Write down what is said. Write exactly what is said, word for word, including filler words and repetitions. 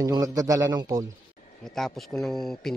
Yung nagdadala ng pole. Natapos ko ng pin.